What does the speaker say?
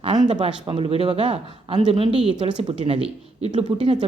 ఆనంద బాష్పములు విడువగా అందు నుండి ఈ తులసి పుట్టినది. ఇట్లు పుట్టిన.